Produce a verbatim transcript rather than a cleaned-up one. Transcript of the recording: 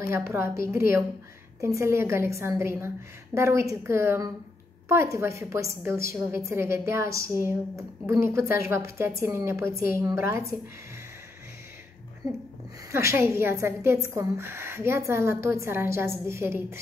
Noi aproape, e greu. Te înțeleg, Alexandrina. Dar uite că poate va fi posibil și vă veți revedea și bunicuța își va putea ține nepoției în brațe. Așa e viața, vedeți cum viața la toți se aranjează diferit.